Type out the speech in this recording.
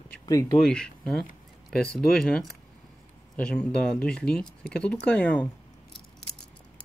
De Play 2, né? PS2, né? Do Slim. Isso aqui é tudo canhão.